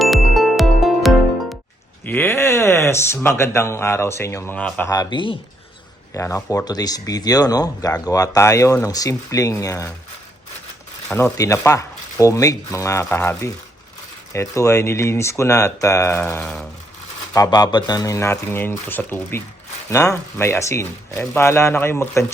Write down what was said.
Yes! Magandang araw sa inyo, mga kahabi. Yan, no, for today's video, no, gagawa tayo ng simpleng tinapa, homemade, mga kahabi. Ito ay nilinis ko na at pababad na natin ngayon ito sa tubig na may asin. Eh, bahala na kayo magtansya.